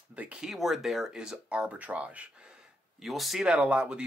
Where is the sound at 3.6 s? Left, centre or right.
Right.